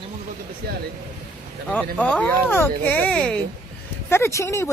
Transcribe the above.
Tenemos unos especiales. Oh, okay. Fettuccine.